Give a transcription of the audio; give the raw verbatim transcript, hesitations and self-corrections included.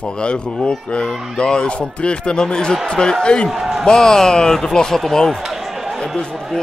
Van Ruigenrok en daar is Van Tricht en dan is het twee een. Maar de vlag gaat omhoog. En dus wordt de goal.